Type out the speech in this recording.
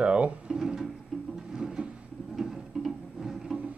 So.